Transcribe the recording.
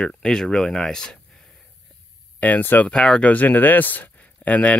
These are really nice. And so the power goes into this, and then